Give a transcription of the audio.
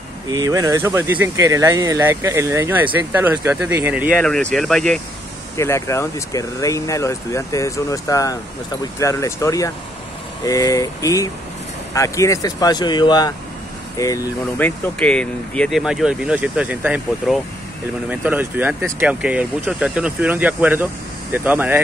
Y bueno, eso pues dicen que en el año 60 los estudiantes de ingeniería de la Universidad del Valle, que la declararon disque reina de los estudiantes, eso no está muy claro en la historia. Y aquí en este espacio iba el monumento que el 10 de mayo de 1960 se empotró el monumento a los estudiantes, que aunque muchos estudiantes no estuvieron de acuerdo, de todas maneras.